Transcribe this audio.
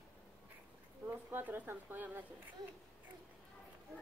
Los cuatro estamos con ella.